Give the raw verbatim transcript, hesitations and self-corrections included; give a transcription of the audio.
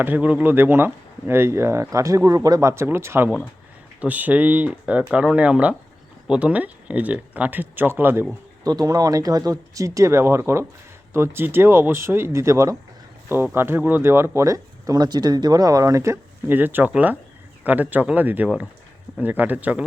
কাঠের গুঁড়োগুলো দেবো না, এই কাঠের গুঁড়োর পরে বাচ্চাগুলো ছাড়বো না। তো সেই কারণে আমরা প্রথমে এই যে কাঠের চকলা দেবো। তো তোমরা অনেকে হয়তো চিটে ব্যবহার করো, তো চিটেও অবশ্যই দিতে পারো। তো কাঠের গুঁড়ো দেওয়ার পরে তোমরা চিটে দিতে পারো, আবার অনেকে এই যে চকলা, কাঠের চকলা দিতে পারো, এই যে কাঠের চকলা।